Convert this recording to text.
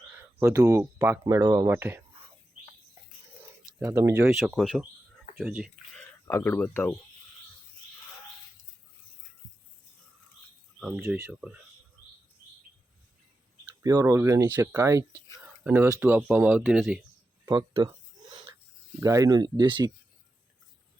વધુ પાક મેળવવા માટે. આ તમે જોઈ શકો છો. જોજી આગળ બતાવું, આમ જોઈ શકો છો, પ્યોર ઓર્ગેનિક છે, કાંઈ જ અને વસ્તુ આપવામાં આવતી નથી, ફક્ત ગાયનું દેશી.